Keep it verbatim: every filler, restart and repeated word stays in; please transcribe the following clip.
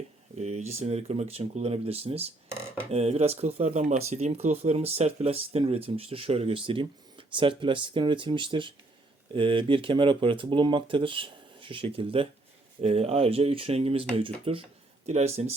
E, cisimleri kırmak için kullanabilirsiniz. E, biraz kılıflardan bahsedeyim. Kılıflarımız sert plastikten üretilmiştir. Şöyle göstereyim. Sert plastikten üretilmiştir. E, bir kemer aparatı bulunmaktadır. Şu şekilde. E, ayrıca üç rengimiz mevcuttur. Dilerseniz.